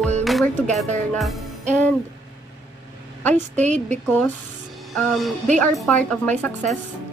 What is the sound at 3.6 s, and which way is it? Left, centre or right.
Speech, right.